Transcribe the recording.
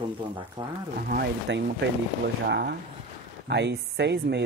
No plano da Claro? Aham, ele tem uma película já. Aí 6 meses.